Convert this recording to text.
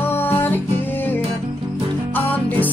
Here on this.